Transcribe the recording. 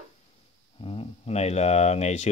Cái này là ngày xưa.